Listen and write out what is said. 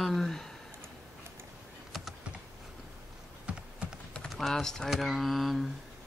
Last item.